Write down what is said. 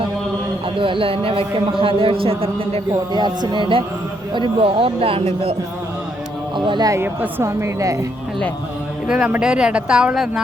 അതുപോലെ തന്നെ വൈക്കം മഹാദേവ ക്ഷേത്രത്തിന്റെ കോടിയാർച്ചനയുടെ ഒരു ബോർഡാണിത്. അതുപോലെ അയ്യപ്പസ്വാമിയുടെ അല്ലേ. ഇത് നമ്മുടെ ഒരു ഇടത്താവളം.